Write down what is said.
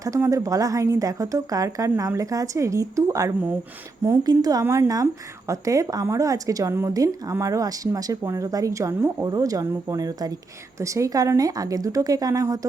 তোমাদের বলা হয়নি, দেখো তো কার কার নাম লেখা আছে, ঋতু আর মৌ। মৌ কিন্তু আমার নাম, অতএব আমারও আজকে জন্মদিন, আমারও আশ্বিন মাসের 15 তারিখ জন্ম, ওরও জন্ম 15 তারিখ। তো সেই কারণে আগে দুটো কেক আনা হতো।